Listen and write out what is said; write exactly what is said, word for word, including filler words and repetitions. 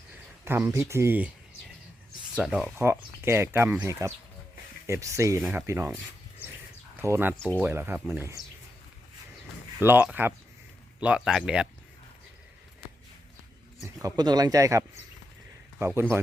ทำพิธี สะเดาะเคราะห์แก้กรรมให้กับ FC นะครับ พี่น้อง โทรนัดปูไว้แล้วครับมื้อนี้ เลาะครับ เลาะตากแดด ขอบคุณทุกกำลังใจครับ ขอบคุณพ่อ